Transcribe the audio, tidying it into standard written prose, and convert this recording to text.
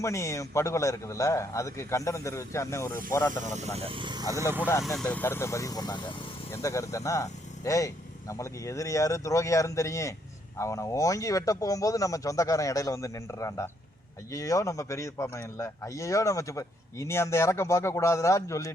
பெண்மணி படுகொலை இருக்குதுல்ல, அதுக்கு கண்டனம் தெரிவித்து அண்ணன் ஒரு போராட்டம் நடத்தினாங்க. அதில் கூட அண்ணன் இந்த கருத்தை பதிவு பண்ணாங்க. எந்த கருத்தைன்னா, டேய் நம்மளுக்கு எதிரி யாரு துரோகி யாருன்னு தெரியும், அவனை ஓங்கி வெட்ட போகும்போது நம்ம சொந்தக்காரன் இடையில வந்து நின்றுறான்டா, ஐயோ நம்ம பெரியப்பா மகன் இல்லை, ஐயோ நம்ம இனி அந்த இறக்கம் பார்க்க கூடாதுடான்னு சொல்லி.